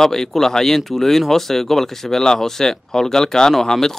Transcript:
Ay ku lahaayeen tuulooyin hoostaga gobolka Shabeellaha Hoose. Howlgalkan oo ahaa mid.